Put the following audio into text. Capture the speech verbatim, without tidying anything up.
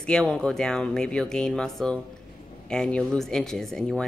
Scale won't go down. Maybe you'll gain muscle and you'll lose inches, and you want